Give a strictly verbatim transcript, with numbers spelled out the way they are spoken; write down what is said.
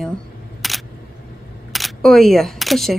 Oh yeah, keshe.